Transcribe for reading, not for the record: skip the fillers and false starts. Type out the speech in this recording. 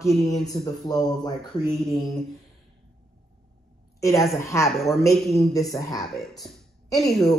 Getting into the flow of like creating it as a habit or making this a habit. Anywho,